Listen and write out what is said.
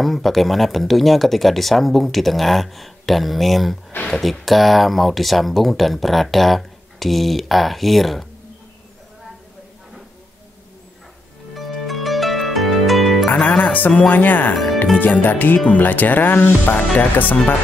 Bagaimana bentuknya ketika disambung di tengah, dan mim ketika mau disambung dan berada di akhir. Anak-anak semuanya, demikian tadi pembelajaran pada kesempatan.